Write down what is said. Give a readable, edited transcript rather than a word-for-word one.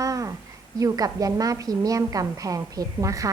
อยู่กับยันมาพรีเมียมกำแพงเพชรนะคะ